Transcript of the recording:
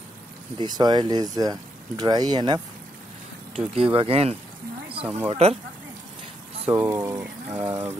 The soil is dry enough to give again some water. So